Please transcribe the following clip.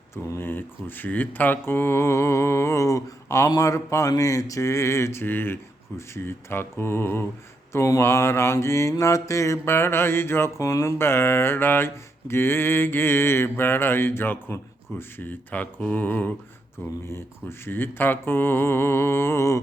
তুমি খুশি থাকো, আমার পানে চেয়ে চেয়ে খুশি থাকো। তোমার আঙিনাতে বেড়াই যখন বেড়াই, গে গে বেড়াই যখন, খুশি থাকো, তুমি খুশি থাকো।